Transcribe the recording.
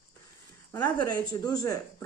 Вона, до речі, дуже